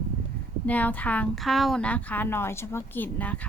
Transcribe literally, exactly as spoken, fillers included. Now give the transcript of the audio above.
แนวทางเข้านะคะหน่อยเฉพาะกิจนะคะ